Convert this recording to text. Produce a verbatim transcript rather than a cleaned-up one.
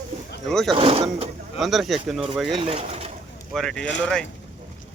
हे बघू शकता मित्रांनो, पंधराशे एक्क्याण्णव रुपये गेले. व्हरायटी येलो राही.